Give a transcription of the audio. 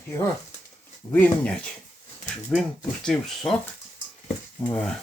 Його вимнять, щоб він пустив сок. О.